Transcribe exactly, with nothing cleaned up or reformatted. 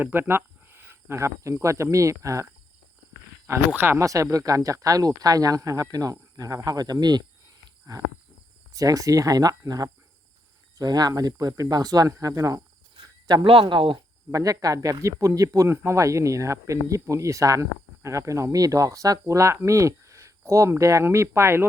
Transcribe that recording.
ดเบิดเนาะ นะครับจนกว่าจะมีอ่า อ่าลูกค้ามาใช้บริการจากท้ายรูปท้ายหยังนะครับพี่น้องนะครับเขาก็จะมี อ่า แสงสีให้เนาะนะครับ สวยงามอันนี้เปิดเป็นบางส่วนนะครับพี่น้อง จำลองเอาบรรยากาศแบบญี่ปุ่นญี่ปุ่นมาไว้อยู่นี่นะครับ เป็นญี่ปุ่นอีสานนะครับพี่น้องมีดอกซากุระมีโคมแดงมีป้ายรถ